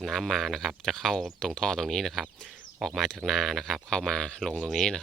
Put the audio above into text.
น้ำมานะครับ จะเข้าตรงท่อตรงนี้นะครับ ออกมาจากนานะครับ เข้ามาลงตรงนี้นะ